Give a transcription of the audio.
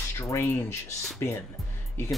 Strange spin. You can